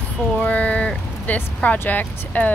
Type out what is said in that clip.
For this project,